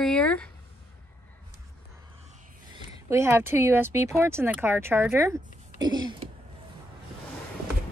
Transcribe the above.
Rear. We have two USB ports in the car charger.